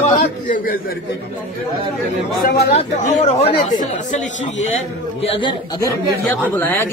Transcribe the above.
सवाल तो और होने थे। असल इशू ये है कि अगर मीडिया को बुलाया।